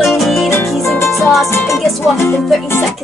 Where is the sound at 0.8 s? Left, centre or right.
Centre.